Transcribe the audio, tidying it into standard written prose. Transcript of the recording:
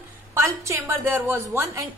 Pulp chamber there was 1, and